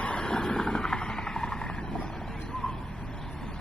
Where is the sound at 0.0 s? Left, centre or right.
Left.